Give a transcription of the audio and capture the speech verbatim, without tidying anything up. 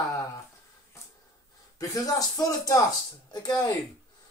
Because that's full of dust again.